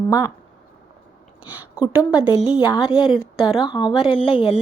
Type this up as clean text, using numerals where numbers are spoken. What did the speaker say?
ಕುಟುಂಬದಲ್ಲಿ ಯಾರ್ಯಾರು ಇರ್ತಾರೋ ಅವರೆಲ್ಲ.